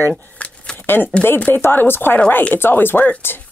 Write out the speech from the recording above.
And they thought it was quite all right. It's always worked.